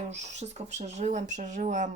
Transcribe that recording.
Już wszystko przeżyłem, przeżyłam.